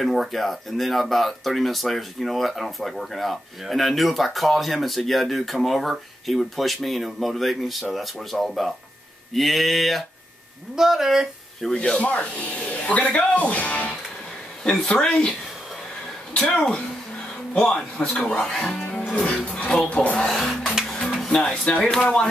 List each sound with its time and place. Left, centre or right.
0.0 s speech: centre
10.8 s speech: centre
11.6 s speech: centre
12.0 s speech: left
14.6 s speech: centre
16.3 s speech: centre
17.9 s speech: left
20.2 s speech: centre
21.6 s speech: left